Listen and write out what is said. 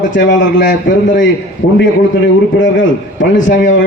செயலாளர்களே, பெருந்துறை ஒன்றிய குழுத்துறை உறுப்பினர்கள் பழனிசாமி அவர்கள்.